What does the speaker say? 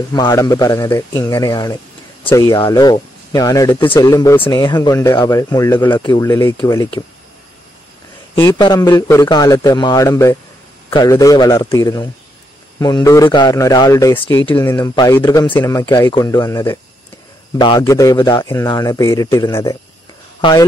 മാടമ്പ് പറഞ്ഞത് ഇങ്ങനെയാണ്: ചെയ്യാലോ. ഞാനടുത്ത് ചെല്ലുമ്പോൾ സ്നേഹം കൊണ്ട് അവൾ മുള്ളുകളൊക്കെ ഉള്ളിലേക്ക് വലിക്കും. ഈ പറമ്പിൽ ഒരു കാലത്ത് മാടമ്പ് കഴുതയെ വളർത്തിയിരുന്നു. മുണ്ടൂരുകാരനൊരാളുടെ എസ്റ്റേറ്റിൽ നിന്നും പൈതൃകം സിനിമയ്ക്കായി കൊണ്ടുവന്നത്. ഭാഗ്യദേവത എന്നാണ് പേരിട്ടിരുന്നത്. അയൽ.